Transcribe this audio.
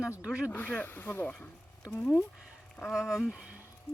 Нас дуже-дуже волога. Тому.